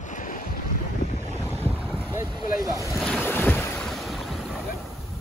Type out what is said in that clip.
Facebook லைவா?